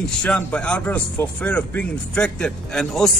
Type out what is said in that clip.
Shunned by others for fear of being infected and also.